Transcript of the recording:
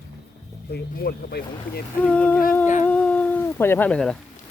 ไปม้วนเข้าไปของคุณยายพันธุ์ม้วนยาก พ่อใหญ่พันธุ์ไปไสล่ะ